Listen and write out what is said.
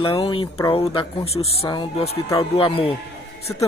Em prol da construção do Hospital do Amor. Você